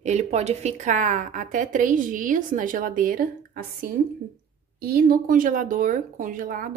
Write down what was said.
Ele pode ficar até 3 dias na geladeira, assim, e no congelador, congelado.